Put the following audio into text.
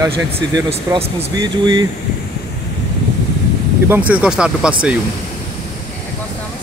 A gente se vê nos próximos vídeos e que bom que vocês gostaram do passeio. É, gostamos.